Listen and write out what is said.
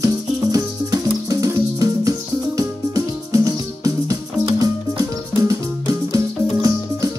(no speech)